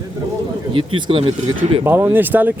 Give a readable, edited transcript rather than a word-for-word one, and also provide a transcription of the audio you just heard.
700 kilometrgacha yuryapti. Balon nechtalik?